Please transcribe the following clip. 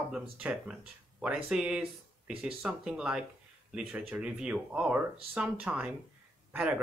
Problem statement. What I say is this is something like literature review or sometime paragraph.